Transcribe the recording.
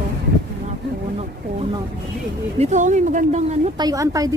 Mga puno-puno. Dito oh, may magandang ano, tayuan tayo dito.